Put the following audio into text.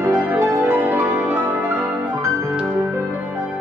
(no speech)